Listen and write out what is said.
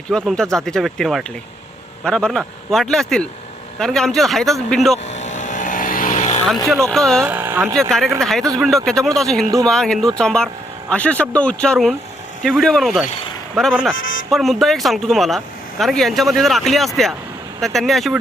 किंवा तुमच्या जातीच्या व्यक्तीने वाटले, बरोबर ना? वाटले असतील, कारण की आमचे आहेतच बिंडोक, आमचे लोक, आमचे कार्यकर्ते आहेतच बिंडोक. त्याच्यामुळे असे हिंदू मांग, हिंदू चांभार असे शब्द उच्चारून ते व्हिडिओ बनवत आहे, बरोबर ना? पण मुद्दा एक सांगतो तुम्हाला, कारण की यांच्यामध्ये जर आकली असत्या तर त्यांनी असे व्हिडिओ.